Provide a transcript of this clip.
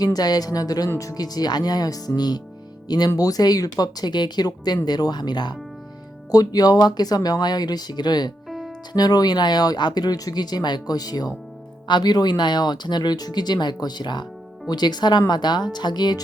자의 자녀들은 죽이지 아니하였으니 이는 모세의 율법책에 기록된 대로 함이라. 곧 여호와께서 명하여 이르시기를 자녀로 인하여 아비를 죽이지 말 것이요 아비로 인하여 자녀를 죽이지 말 것이라. 오직 사람마다 자기의